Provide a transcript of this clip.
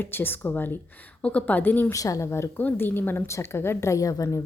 చేసుకోవాలి. ఒక 10 నిమిషాల వరకు దీన్ని మనం చక్కగా డ్రై అవ్వనివ్వాలి.